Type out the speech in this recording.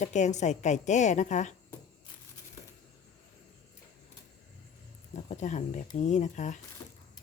จะแกงใส่ไก่แจ้นะคะ เราก็จะหั่นแบบนี้นะคะ